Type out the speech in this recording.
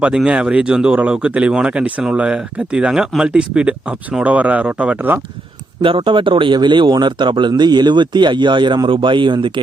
பார்த்தீங்கன்னா ஆவரேஜ் வந்து ஓரளவுக்கு தெளிவான கண்டிஷன் உள்ள கத்தி தாங்க. மல்டி ஸ்பீடு ஆப்ஷனோட வர ரொட்டவேட்டர் தான். இந்த ரொட்டவேட்டருடைய விலை ஓனர் தரப்புலேருந்து 75,000 ரூபாய் வந்து.